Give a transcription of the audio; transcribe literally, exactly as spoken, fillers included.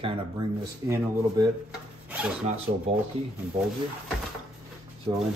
Kind of bring this in a little bit so it's not so bulky and bulgy. So in